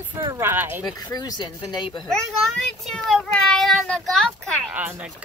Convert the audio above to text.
For a ride. We're cruising the neighborhood. We're going to a ride on the golf cart. On the